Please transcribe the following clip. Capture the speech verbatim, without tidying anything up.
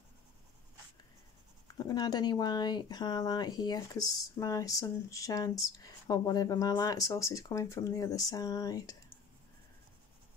I'm not gonna add any white highlight here because my sun shines, or whatever, my light source is coming from the other side.